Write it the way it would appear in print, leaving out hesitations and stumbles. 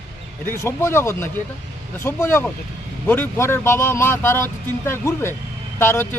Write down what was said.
এটা কি সভ্য জগৎ নাকি? এটা এটা সভ্য জগৎ? গরিব ঘরের বাবা মা তারা হচ্ছে চিন্তায় ঘুরবে, তার হচ্ছে।